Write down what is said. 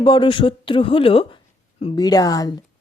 বড় শত্রু হল বিড়াল।